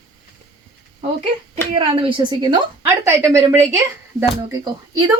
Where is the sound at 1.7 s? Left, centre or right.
Right.